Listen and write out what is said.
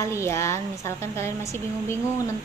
Kalian, misalkan kalian masih bingung-bingung.